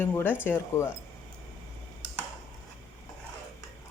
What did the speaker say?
കൂടെ ചേർക്കുക.